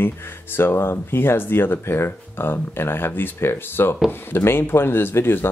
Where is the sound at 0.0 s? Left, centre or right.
Left.